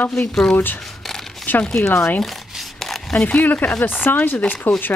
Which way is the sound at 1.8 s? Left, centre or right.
Left.